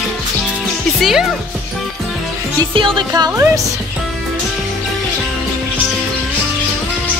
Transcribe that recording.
You see him? You see all the colors?